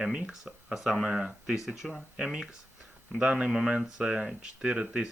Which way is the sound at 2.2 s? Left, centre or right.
Centre.